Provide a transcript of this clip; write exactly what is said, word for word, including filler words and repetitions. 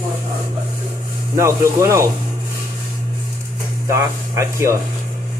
Não, trocou não. Tá? Aqui, ó.